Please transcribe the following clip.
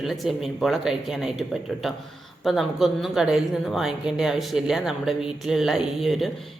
ചെമ്മീൻ പോള കഴിക്കാനായിട്ട് പറ്റും കേട്ടോ. അപ്പോൾ നമുക്കൊന്നും കടയിൽ നിന്ന് വാങ്ങിക്കേണ്ട ആവശ്യമില്ല. നമ്മുടെ വീട്ടിലുള്ള ഈ ഒരു